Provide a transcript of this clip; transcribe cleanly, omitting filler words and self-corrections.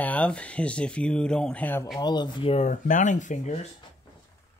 Is if you don't have all of your mounting fingers.